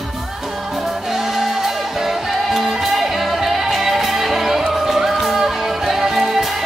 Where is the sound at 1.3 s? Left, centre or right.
Centre.